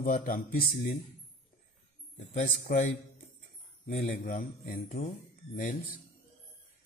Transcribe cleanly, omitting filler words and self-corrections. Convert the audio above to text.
Convert ampicillin, the prescribed milligram, into mils.